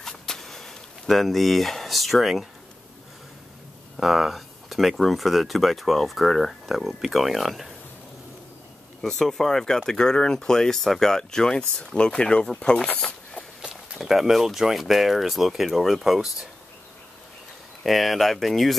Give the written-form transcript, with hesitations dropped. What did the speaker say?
Then the string to make room for the 2x12 girder that will be going on. So far I've got the girder in place. I've got joints located over posts. Like that middle joint there is located over the post. And I've been using